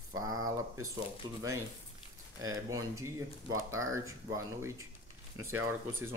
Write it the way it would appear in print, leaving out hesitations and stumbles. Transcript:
Fala pessoal, tudo bem? Bom dia, boa tarde, boa noite. Não sei a hora que vocês vão.